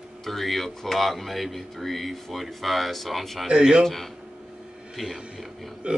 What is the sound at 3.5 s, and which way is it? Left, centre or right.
Speech, centre.